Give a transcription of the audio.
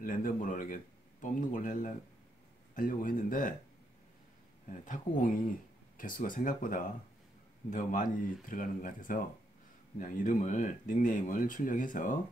랜덤으로 이렇게 뽑는 걸 하려고 했는데 탁구공이 개수가 생각보다 더 많이 들어가는 것 같아서 그냥 이름을, 닉네임을 출력해서.